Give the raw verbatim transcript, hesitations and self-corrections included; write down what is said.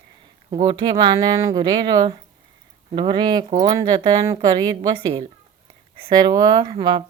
गोठे बांधून गुरेढोरे कोण जतन करीत बसेल? सर्व.